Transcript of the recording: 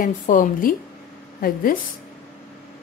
And firmly like this.